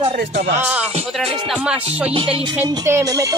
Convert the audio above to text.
Resta más. Ah, otra resta más. Soy inteligente, me meto.